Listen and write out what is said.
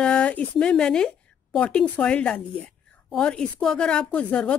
इसमें मैंने potting soil डाली है और इसको अगर आपको ज़रूरत